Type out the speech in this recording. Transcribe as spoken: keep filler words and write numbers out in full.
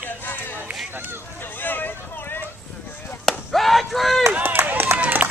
Strike three!